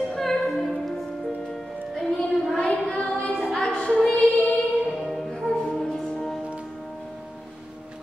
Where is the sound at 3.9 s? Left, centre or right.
Left.